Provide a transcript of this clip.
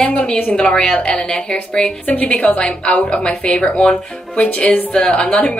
I'm going to be using the L'Oreal Elnett hairspray simply because I'm out of my favourite one, which is the, I'm not even